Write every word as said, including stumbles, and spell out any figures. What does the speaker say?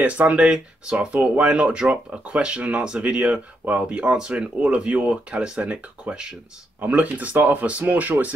It's Sunday, so I thought why not drop a question and answer video where I'll be answering all of your calisthenic questions. I'm looking to start off a small short